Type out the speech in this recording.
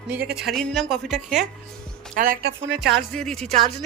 নিজেকে ছাড়িয়ে নিলাম কফিটা খেয়ে। আর একটা ফোনে চার্জ দিয়ে দিয়েছি, চার্জ।